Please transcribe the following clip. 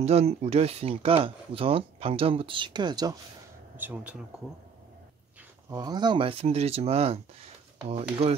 안전 우려했으니까 우선 방전부터 시켜야죠. 잠시 멈춰놓고, 항상 말씀드리지만 이걸